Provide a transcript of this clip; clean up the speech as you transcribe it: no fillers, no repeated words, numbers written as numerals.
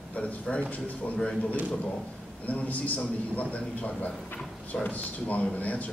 But it's very truthful and very believable. And then when you see somebody he loved, then you talk about, sorry if it's too long of an answer.